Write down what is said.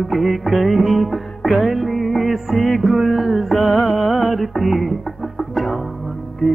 कहीं कली सी गुलजार की। जाग।